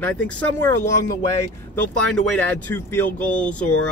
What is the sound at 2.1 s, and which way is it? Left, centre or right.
Speech, centre.